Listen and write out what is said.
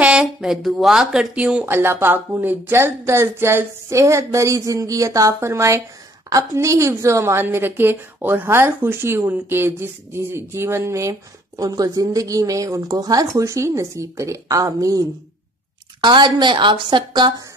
है। मैं दुआ करती हूँ अल्लाह पाक उन्हें जल्द अज जल्द सेहत भरी जिंदगी अता फरमाए, अपनी हिफ्ज़ अमान में रखे और हर खुशी उनके जिस जीवन में, उनको जिंदगी में उनको हर खुशी नसीब करे, आमीन। आज मैं आप सबका